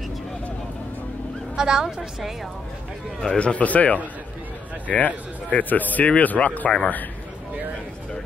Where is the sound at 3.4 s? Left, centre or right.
Left.